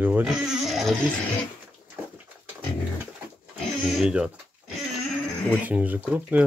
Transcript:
Водичку. Едят. Очень же крупные.